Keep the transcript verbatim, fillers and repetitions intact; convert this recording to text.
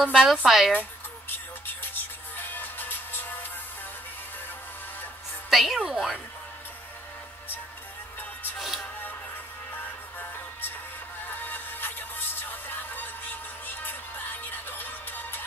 By the fire. Staying warm.